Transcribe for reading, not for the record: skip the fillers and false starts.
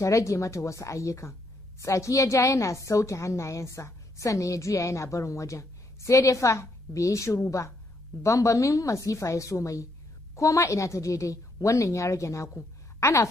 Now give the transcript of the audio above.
Ta rage mata wasu ayyukan. Tsaki ya ja yana sauke hannayensa, sannan ya juya yana barin wajen. Sai dai fa bai yi shiru ba, bambamin masifa ya so mai. Ko ma ina ta je dai, wannan ya rage naku. Ana.